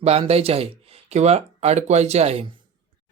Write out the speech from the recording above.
बांधायचे आहे किंवा अडकवायचे आहे.